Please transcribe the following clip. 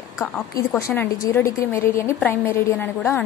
ఇది క్వశ్చన్ అండి. 0 degree మెరీడియన్ని prime meridian అని కూడా.